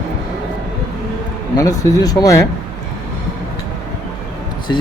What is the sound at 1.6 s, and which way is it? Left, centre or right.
Speech, centre.